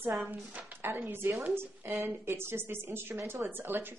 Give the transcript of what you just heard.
out of New Zealand, and it's just this instrumental. It's electric.